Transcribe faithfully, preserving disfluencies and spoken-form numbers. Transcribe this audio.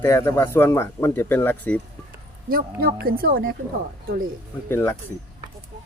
แต่แต่ว่าส่วนมากมันจะเป็นหลักสิบ ยกยกขึ้นโซ่เนี่ยคุณพ่อตัวเลข มันเป็นหลักสิบ